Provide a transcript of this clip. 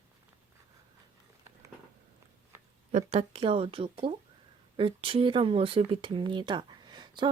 여기다 끼워주고 얼추 이런 모습이 됩니다.